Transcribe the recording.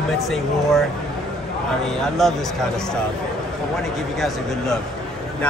Helmets they wore. I mean, I love this kind of stuff. I want to give you guys a good look. Now,